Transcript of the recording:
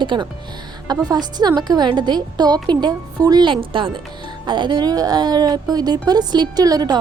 എടുക്കണം. അപ്പോൾ ഫസ്റ്റ് നമുക്ക് വേണ്ടത് ടോപ്പിന്റെ ഫുൾ ലെങ്ത്താണ്. അതായത് ഒരു ഇപ്പോൾ ഇതിപ്പോൾ ഒരു സ്ലിറ്റുള്ളൊരു.